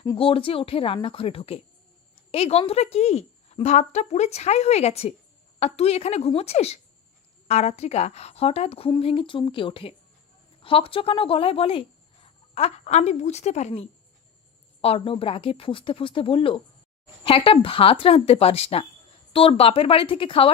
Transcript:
গর্জে ওঠে রান্নাঘরে ঢোকে। এই গন্ধটা কি? ভাতটা পুড়ে ছাই হয়ে গেছে, আর তুই এখানে ঘুমোচ্ছিস? আরাত্রিকা হঠাৎ ঘুম ভেঙে চমকে ওঠে। হকচকানো গলায় বলে, আমি বুঝতে পারিনি। অর্ণব রাগে ফুঁসতে ফুঁসতে বলল, একটা ভাত রাঁধতে পারিস না, তোর বাপের বাড়ি থেকে খাওয়ার।